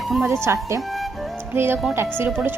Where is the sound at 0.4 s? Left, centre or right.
Right.